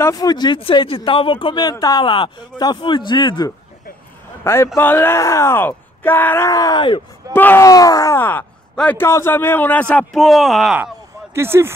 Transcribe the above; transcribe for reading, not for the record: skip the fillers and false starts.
Tá fudido se editar, eu vou comentar lá. Tá fudido. Aí, Paulão! Caralho! Porra! Vai causa mesmo nessa porra! Que se